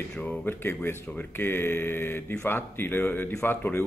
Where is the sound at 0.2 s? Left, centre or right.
Left.